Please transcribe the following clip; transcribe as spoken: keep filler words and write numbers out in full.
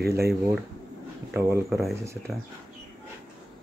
ଲାଗି board double କରାହେଇছে ସେଟା।